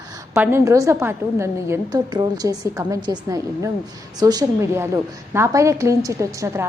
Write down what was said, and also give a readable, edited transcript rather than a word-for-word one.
12 రోజుల పాటు నన్ను ఎంతో ట్రోల్ చేసి కమెంట్ చేసిన ఎన్నో సోషల్ మీడియాలో నాపైన క్లీన్ చిట్ వచ్చిన తర్వాత.